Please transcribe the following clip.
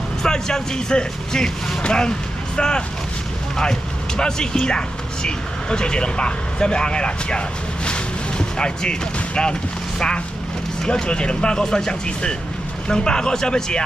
蒜香鸡翅，一、两、三，哎，一包四支啦，是，我招一个200，啥物项的啦？食啦。来，一、两、三，四，我招一个200块蒜香鸡翅，200块啥物食？